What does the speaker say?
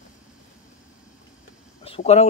손가락을.